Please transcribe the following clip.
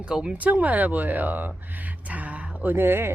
그러니까 엄청 많아 보여요. 자, 오늘.